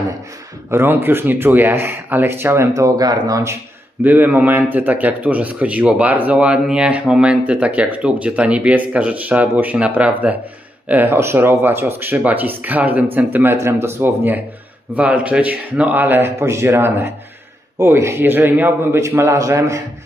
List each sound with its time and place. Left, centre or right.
0.7 s speech: right
2.7 s speech: right
4.0 s speech: right
13.6 s speech: right
15.0 s speech: right
17.8 s speech: right
18.2 s speech: right
19.5 s a man's voice: right